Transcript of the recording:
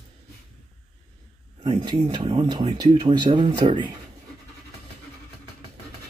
19, 21, 22, 27, 30.